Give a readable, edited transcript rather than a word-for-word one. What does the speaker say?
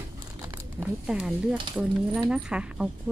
รุตาเลือกตัวนี้แล้วนะคะ เอากล้วย